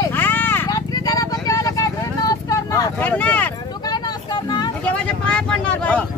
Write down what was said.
हा. यात्रेत आपण देवाला काय तरी नवस करणार. करणार. तू काय नवस करणार? देवाच्या पाया पडणार बाई.